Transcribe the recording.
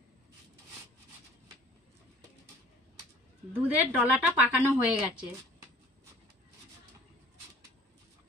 দুধের ডলাটা পাকানো হয়ে গেছে।